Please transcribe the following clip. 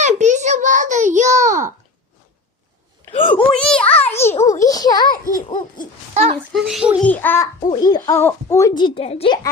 Пішовала я. У, І, А, І, У, І, А, І, У, І, А, У, І, А, У, І, А, У, Д, Д, Д.